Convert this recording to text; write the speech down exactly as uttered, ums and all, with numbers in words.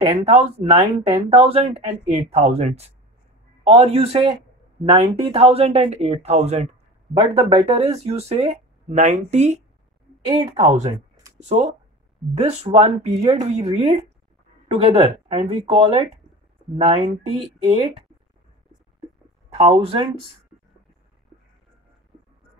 ten thousand, nine ten thousand and eight thousands, or you say ninety thousand and eight thousand, but the better is you say ninety-eight thousand. So this one period we read together and we call it ninety-eight thousands.